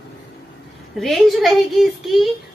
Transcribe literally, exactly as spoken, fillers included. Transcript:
Range रहेगी इसकी।